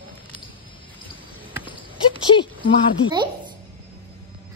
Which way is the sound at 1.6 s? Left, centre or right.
Centre.